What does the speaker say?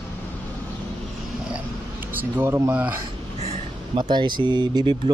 Ayan. Siguro matay si Baby Blue.